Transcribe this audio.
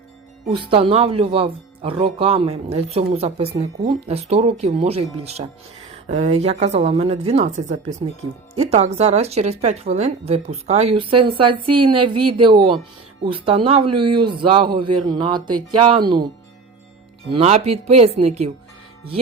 Устанавлював роками цьому записнику 100 років, може й більше. Я казала, в мене 12 записників. І так, зараз через 5 хвилин випускаю сенсаційне відео. Устанавлюю заговір на Тетяну, на підписників.